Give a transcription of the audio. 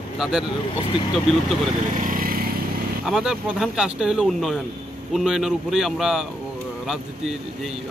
তাদের অস্তিত্ব বিলুপ্ত করে দেবে। আমাদের প্রধান কাজটা হলো উন্নয়ন। উন্নয়নের উপরেই আমরা রাজনীতির যেই।